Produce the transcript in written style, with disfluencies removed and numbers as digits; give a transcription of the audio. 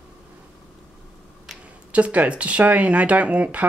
Just goes to show, you know, don't walk